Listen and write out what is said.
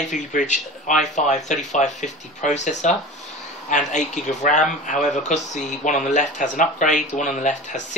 Ivy Bridge i5 3550 processor and 8 gig of RAM. However, because the one on the left has an upgrade, the one on the left has